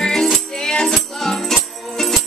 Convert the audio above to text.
Stand alone.